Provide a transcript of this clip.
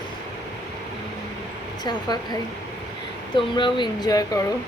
চা ফা খাই, তোমরাও এনজয় করো।